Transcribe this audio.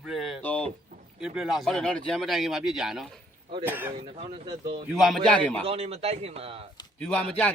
3 ဧပြီလ ဟုတ်တယ်နော်။သင်္ကြန်မတိုင်ခင်မှာပစ်ကြနော် ဟုတ်တယ်ကို2023 ဗျူဟာမကျခင်မှာ ဒီကောင်နေမတိုက်ခင်မှာ ဗျူဟာမကျ။